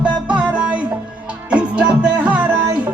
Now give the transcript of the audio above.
বাড়াই, ইনস্টাতে হারাই।